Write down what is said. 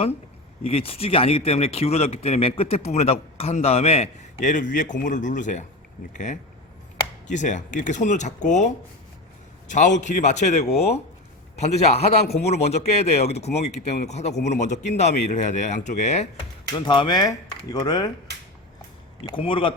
이게 수직이 아니기 때문에 기울어졌기 때문에 맨 끝에 부분에다 한 다음에 얘를 위에 고무를 누르세요. 이렇게 끼세요. 이렇게 손으로 잡고 좌우 길이 맞춰야 되고 반드시 하단 고무를 먼저 껴야 돼요. 여기도 구멍이 있기 때문에 하단 고무를 먼저 낀 다음에 일을 해야 돼요. 양쪽에. 그런 다음에 이거를 이 고무를 갖다